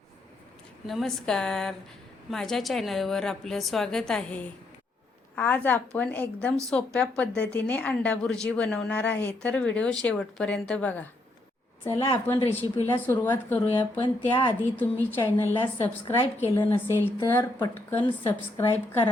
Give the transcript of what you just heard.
नमस्कार, माझ्या चॅनलवर आपलं स्वागत आहे. आज आपण एकदम सोप्या पद्धतीने अंडा भुर्जी बनवणार आहे, तर व्हिडिओ शेवटपर्यंत बघा. चला, आपण रेसिपीला सुरुवात करूया, पण त्याआधी तुम्ही चॅनलला सबस्क्राईब केलं नसेल तर पटकन सबस्क्राईब करा.